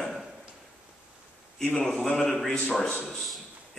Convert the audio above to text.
Even with limited resources.